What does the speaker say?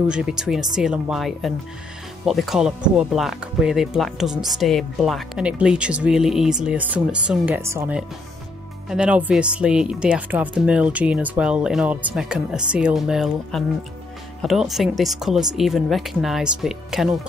Usually between a seal and white and what they call a poor black, where the black doesn't stay black and it bleaches really easily as soon as sun gets on it. And then obviously they have to have the merle gene as well in order to make them a seal merle, and I don't think this colour's even recognised with Kennel.